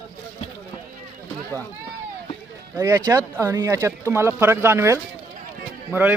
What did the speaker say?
हे पहा. तर याच्यात आणि याच्यात तुम्हाला फरक जाणवेल. मरळी.